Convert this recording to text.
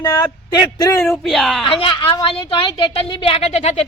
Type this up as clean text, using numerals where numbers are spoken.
33 રૂપિયા. અહીંયા આવવાની તો અહીં તેતરની બે આગળ જતા.